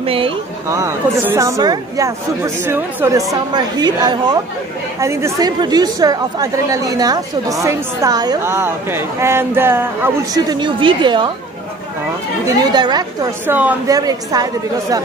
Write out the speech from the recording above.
May for the summer. Soon. Yeah, super soon. So the summer heat, I hope. And in the same producer of Adrenalina, so the same style. Okay. And I will shoot a new video with the new director. So I'm very excited because